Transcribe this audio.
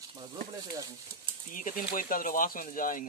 మన గ్రూప్ లేసే పీక తిని పోయి కాదురా వాసన ఉంది జాయింగ్.